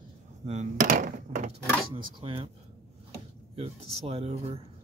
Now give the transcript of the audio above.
And then I'm gonna have to loosen this clamp, get it to slide over.